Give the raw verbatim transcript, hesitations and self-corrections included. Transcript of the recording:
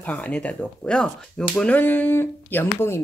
방 안에다 놓았고요. 요거는 연봉입니다.